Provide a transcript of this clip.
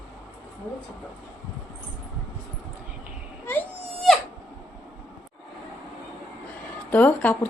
তো কাপড়।